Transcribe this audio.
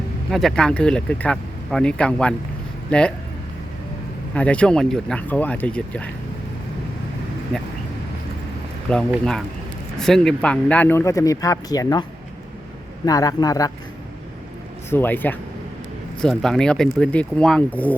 น่าจะกลางคืนแหละคึกคัก ตอนนี้กลางวัน และ อาจจะช่วงวันหยุดนะเขาอาจจะหยุดอยู่ เนี่ย คลองโอ่งอ่าง ซึ่งริมฝั่งด้านนู้นก็จะมีภาพเขียนเนาะ น่ารักน่ารัก สวยค่ะ ส่วนฝั่งนี้ก็เป็นพื้นที่กว้างข